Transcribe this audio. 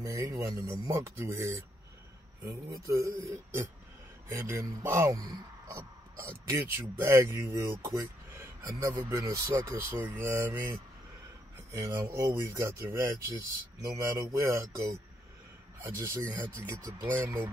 Man, he running amok through here. What the? And then, boom, I get you, bag you real quick. I never been a sucker, so you know what I mean? And I've always got the ratchets no matter where I go. I just ain't have to get the blame nobody.